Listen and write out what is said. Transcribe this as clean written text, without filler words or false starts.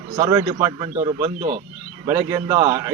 Survey department ಅವರು ಬಂದು ಬೆಳಗ್ಗೆಯಿಂದ.